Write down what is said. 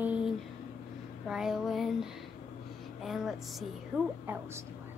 Rylan, and let's see, who else do I